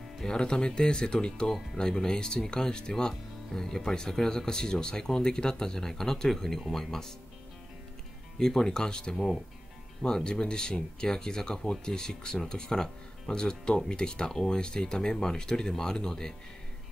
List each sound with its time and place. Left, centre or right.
0.2 s speech: centre
8.4 s speech: centre
9.1 s speech: centre